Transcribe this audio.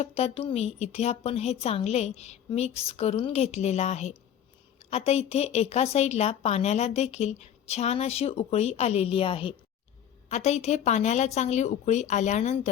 शकता तुम्ही, इथे आपण हे चांगले मिक्स करून घेतलेलं आहे. आता इथे एका साईडला पाण्याला देखील छान अशी उकळी आलेली आहे. आता इथे पाण्याला चांगली उकळी आल्यानंतर.